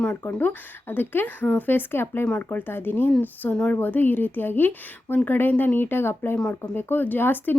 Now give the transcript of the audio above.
ಮಾಡಿಕೊಂಡು ಅದಕ್ಕೆ ಫೇಸ್ಗೆ ಅಪ್ಲೈ ಮಾಡ್ಕೊಳ್ತಾ ಇದ್ದೀನಿ. ಸೊ ನೋಡ್ಬೋದು, ಈ ರೀತಿಯಾಗಿ ಒಂದು ಕಡೆಯಿಂದ ನೀಟಾಗಿ ಅಪ್ಲೈ ಮಾಡ್ಕೊಬೇಕು. ಜಾಸ್ತಿ.